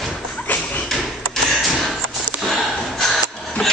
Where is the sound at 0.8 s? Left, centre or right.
Centre.